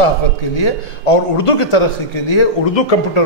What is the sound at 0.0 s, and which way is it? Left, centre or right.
A man's voice, left.